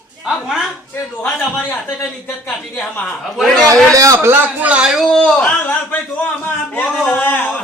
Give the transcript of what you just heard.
હા ભણા, એ ડોહા જ અમારી હાથે કઈ ઇજ્જત કાઢી દે આમાં. કોણ આવ્યું લે? અભલા કોણ આવ્યો? આ લાલભાઈ જો, આમાં બે જણા આયા.